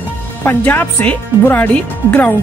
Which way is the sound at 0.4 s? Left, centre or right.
Left.